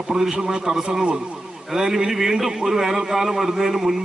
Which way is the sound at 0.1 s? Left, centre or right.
Centre.